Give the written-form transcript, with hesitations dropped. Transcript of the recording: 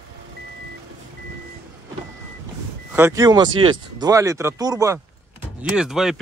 Хорьки у нас есть 2 литра турбо, есть 2,5.